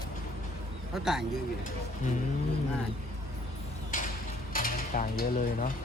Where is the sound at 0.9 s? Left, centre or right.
Centre.